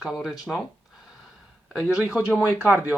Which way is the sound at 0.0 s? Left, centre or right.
Centre.